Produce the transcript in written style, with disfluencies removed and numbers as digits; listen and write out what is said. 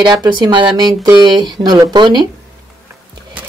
Era aproximadamente, no lo pone.